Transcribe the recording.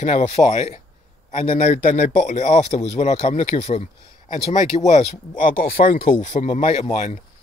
Can have a fight, and then they bottle it afterwards when I come looking for them. And to make it worse, I got a phone call from a mate of mine.